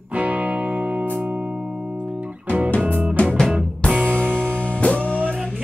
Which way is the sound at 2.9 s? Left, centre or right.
Right.